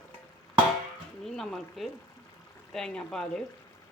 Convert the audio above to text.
ഇനി നമുക്ക് തേങ്ങാപ്പാൽ.